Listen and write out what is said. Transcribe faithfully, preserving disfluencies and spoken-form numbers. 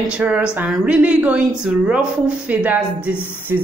Adventurous and really going to ruffle feathers this season.